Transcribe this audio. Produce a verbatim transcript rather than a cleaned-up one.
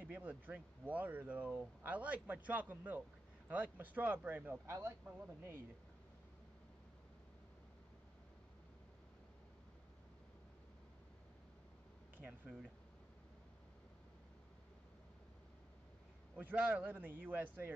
Be able to drink water though. I like my chocolate milk. I like my strawberry milk. I like my lemonade. Canned food. Would you rather live in the U S A